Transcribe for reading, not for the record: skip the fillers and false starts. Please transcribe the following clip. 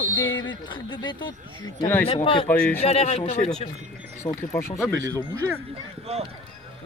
Des trucs de béton, tu Mais non, ils sont rentrés par les chantiers là. Ils sont rentrés par le chantier. Ouais, mais ils les ont bougés.